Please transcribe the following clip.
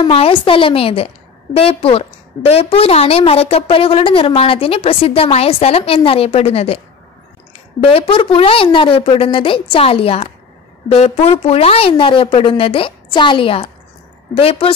പ്രസിദ്ധമായ സ്ഥലമേത്? ബേപ്പൂർ. ബേപ്പൂരാണ് മരക്കപ്പലുകളുടെ നിർമ്മാണത്തിന് പ്രസിദ്ധമായ സ്ഥലം എന്നറിയപ്പെടുന്നത്. ബേപ്പൂർ പുഴ എന്നറിയപ്പെടുന്നത് ചാലിയാർ. ബേപ്പൂർ പുഴ എന്നറിയപ്പെടുന്നത് ചാലിയാർ. ബേപ്പൂർ.